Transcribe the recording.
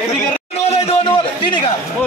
दोन वाले, दोन वाले, तीन का?